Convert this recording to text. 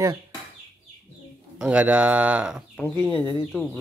Nggak ada pengkinya, jadi itu.